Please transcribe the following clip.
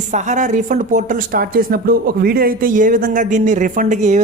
Sahara refund portal start చేసినప్పుడు ఒక video అయితే ఏ విధంగా దీన్ని రిఫండ్కి ఏ